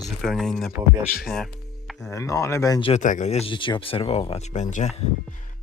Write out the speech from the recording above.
Zupełnie inne powierzchnie. No ale będzie tego, jeździć i obserwować będzie.